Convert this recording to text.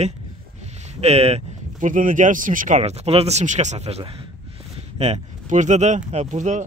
Buradan da gəlib simişka alırdıq. Bunlar da simişka satırdı. Burada da burada.